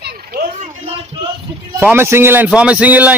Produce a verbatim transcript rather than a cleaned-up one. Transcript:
Form a single line, form a single line.